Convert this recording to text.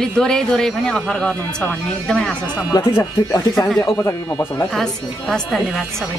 दोहोऱ्याइ दोहोऱ्याइ पनि अफर गर्नुहुन्छ भन्ने एकदमै आशा छ मलाई। ल ठिक छ, ठिक छ, हामी चाहिँ औपचारिक रूपमा बसौँ। हस् हस्, धन्यवाद सबै।